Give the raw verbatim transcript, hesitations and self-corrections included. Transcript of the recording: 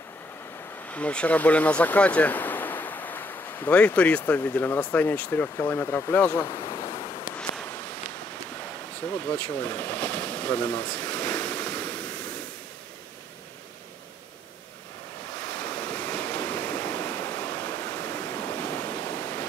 Мы вчера были на закате. Двоих туристов видели на расстоянии четырёх километров пляжа. Всего два человека, кроме нас.